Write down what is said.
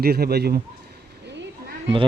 મંદિર છે બાજુમાં. બરાબર.